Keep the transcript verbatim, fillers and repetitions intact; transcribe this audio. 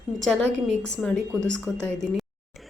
ಚೆನ್ನಾಗಿ ಮಿಕ್ಸ್ ಮಾಡಿ ಕುದಿಸ್ಕೊತಾ ಇದ್ದೀನಿ.